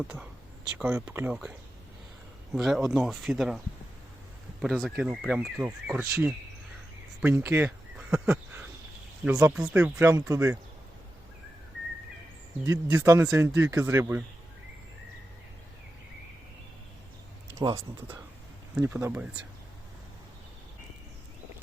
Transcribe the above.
Чекаю покльовки. Вже одного фідера перезакинув прямо в корчі, в пеньки. Запустив прямо туди. Дістанеться він тільки з рибою. Класно тут. Мені подобається.